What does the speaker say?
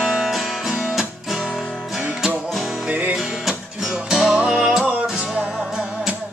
You're gonna make it through the hard times.